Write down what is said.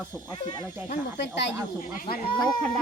เอาส่งเอาเสือเราใจ มันบ่เป็นตาอยู่ เอาส่งเอาเสือ มัน ตกคันได